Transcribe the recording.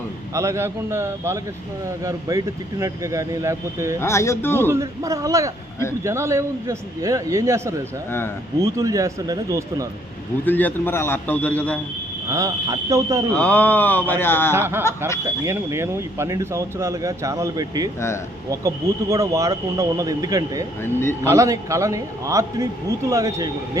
అలా కాకుండా బాలకృష్ణ గారు బయట తిట్టినట్టుగా కానీ లేకపోతే అయ్యొద్దు. బూతులు మరి అలాగా ఇప్పుడు జనాలు ఏం చేస్తుంది, ఏం చేస్తారు తెలుసా? బూతులు చేస్తుంటేనే చూస్తున్నారు. బూతులు చేస్తున్నారు, మరి అలా హర్ట్ అవుతారు కదా. హర్ట్ అవుతారు. మరి కరెక్ట్. నేను ఈ 12 సంవత్సరాలుగా ఛానల్ పెట్టి ఒక బూతు కూడా వాడకుండా ఉన్నది ఎందుకంటే కళని ఆర్ట్ని బూతులాగా చేయకూడదు.